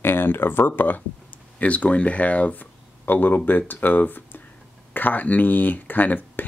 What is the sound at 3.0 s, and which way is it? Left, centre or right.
Speech, left.